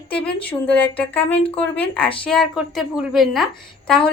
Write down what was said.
দেবেন, সুন্দর একটা কমেন্ট করবেন আর শেয়ার করতে ভুলবেন না। তাহলে।